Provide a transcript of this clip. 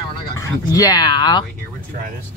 Yeah. Try this.